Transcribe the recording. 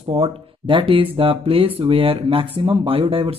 Spot, that is the place where maximum biodiversity.